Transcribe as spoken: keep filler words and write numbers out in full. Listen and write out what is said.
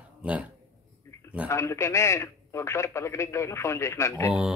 నాన్న నాన్న. అందుకనే ఒకసారి పలకరిద్దామని ఫోన్ చేసిన అంతే.